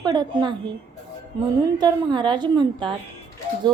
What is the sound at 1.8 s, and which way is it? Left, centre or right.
A woman's voice, centre.